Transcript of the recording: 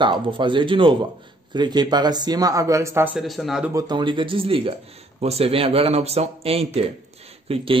Vou fazer de novo, ó. Cliquei para cima, agora está selecionado o botão liga desliga. Você vem agora na opção Enter. Cliquei.